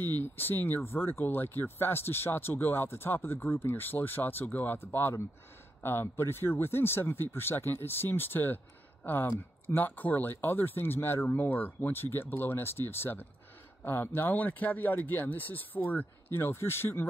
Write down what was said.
Seeing your vertical, like your fastest shots will go out the top of the group and your slow shots will go out the bottom. But if you're within 7 feet per second, it seems to not correlate. Other things matter more once you get below an SD of 7. Now I want to caveat again, this is for, you know, if you're shooting